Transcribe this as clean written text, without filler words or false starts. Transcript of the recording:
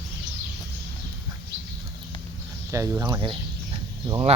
แกอยู่ทางไหนเนี่ยอยู่ข้างล่าง